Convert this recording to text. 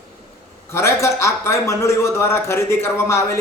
ખરેખર આ કઈ મંડળીઓ દ્વારા ખરીદી કરવામાં આવેલી?